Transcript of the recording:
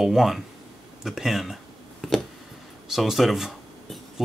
1, the pin. So instead of